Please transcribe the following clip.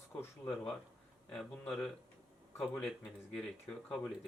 Koşulları var. Bunları kabul etmeniz gerekiyor. Kabul edip.